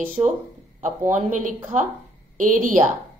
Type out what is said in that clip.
Ratio upon में लिखा area.